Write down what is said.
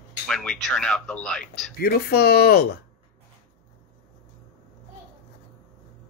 When we turn out the light. Beautiful.